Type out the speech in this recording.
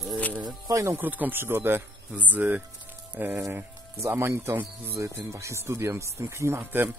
Fajną, krótką przygodę z Amanitą, z tym właśnie studiem, z tym klimatem.